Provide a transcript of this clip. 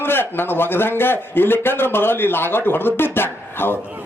ನನ್ನ ಒಗದಂಗ, ಇಲ್ಲಿಕಂದ್ರ ಮಗಳಲ್ಲಿ ಲಾಗಾಟಿ ಹೊಡೆದು ಬಿದ್ದಂಗ. ಹೌದು.